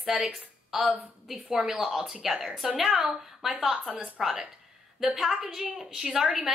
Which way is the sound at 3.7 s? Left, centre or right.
Right.